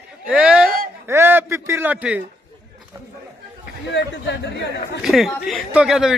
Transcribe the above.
ए, ए, पिप्पीर लाठे। तो क्या था?